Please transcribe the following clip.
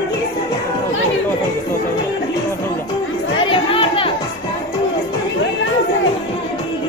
Toma, saluda, toma, saluda, toma, saluda.